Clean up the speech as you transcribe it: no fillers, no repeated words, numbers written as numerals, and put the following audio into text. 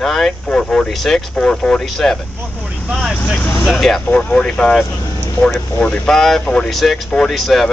9, 446, 447. 445, 6, and 7. Yeah, 445, 40, 45, 46, 47.